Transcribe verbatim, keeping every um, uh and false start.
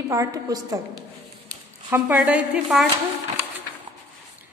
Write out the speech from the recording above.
पाठ्य पुस्तक। हम पढ़ रहे थे पाठ।